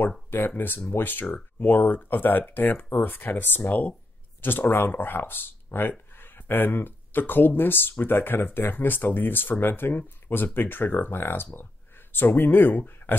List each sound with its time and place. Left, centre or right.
0.5 s speech: left